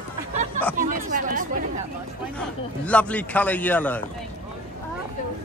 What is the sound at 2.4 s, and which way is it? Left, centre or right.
A man's voice, centre.